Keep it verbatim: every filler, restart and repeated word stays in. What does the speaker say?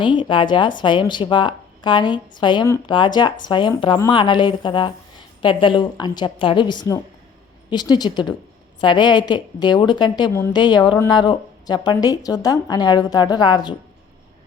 రాజా స్వయం శివ, కానీ స్వయం రాజా స్వయం బ్రహ్మ అనలేదు కదా పెద్దలు అని చెప్తాడు విష్ణు విష్ణుచిత్తుడు. సరే అయితే దేవుడి కంటే ముందే ఎవరున్నారో చెప్పండి చూద్దాం అని అడుగుతాడు రాజు.